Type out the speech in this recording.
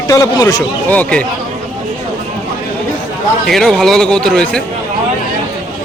একটা হলো 1500। ওকে, এখানেও ভালো ভালো কবুতর রয়েছে।